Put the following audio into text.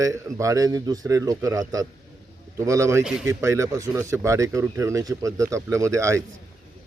भाड्याने दुसरे लोक राहतात. तुम्हाला माहिती आहे की पहिल्यापासून असे भाडे करून ठेवण्याची पद्धत आपल्यामध्ये आहेच.